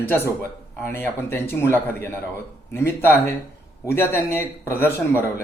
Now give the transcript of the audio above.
यांच्यासोबत आणि आपण त्यांची मुलाखत घेणार आहोत. निमित्त आहे, उद्या त्यांनी एक प्रदर्शन भरवलं.